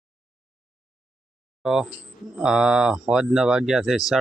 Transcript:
તો આ હોજના વાગ્યા છે.